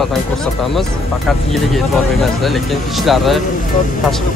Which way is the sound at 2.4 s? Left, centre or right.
Centre.